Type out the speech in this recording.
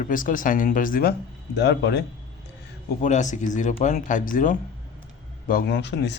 Press করে sign inverse দিবা। দেওয়ার পরে উপরে আছে কি 0.50 ভগ্নাংশ, নিচে।